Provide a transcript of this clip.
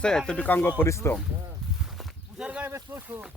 এতটুকু অঙ্গ পরিশ্রম।